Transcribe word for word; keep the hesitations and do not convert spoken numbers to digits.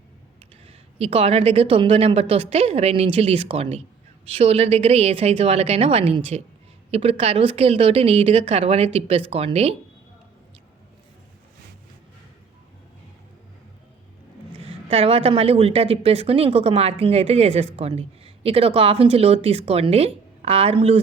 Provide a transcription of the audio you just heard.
ఈ కార్నర్ దగ్గర తొమ్మిదో నెంబర్తో వస్తే రెండు ఇంచులు తీసుకోండి. షోల్డర్ దగ్గర ఏ సైజు వాళ్ళకైనా వన్ ఇంచే. ఇప్పుడు కర్వ్ స్కేల్ తోటి నీట్గా కర్వ్ అనేది తిప్పేసుకోండి. తర్వాత మళ్ళీ ఉల్టా తిప్పేసుకుని ఇంకొక మార్కింగ్ అయితే చేసేసుకోండి. ఇక్కడ ఒక హాఫ్ ఇంచ్ లోతు తీసుకోండి. Arm loose.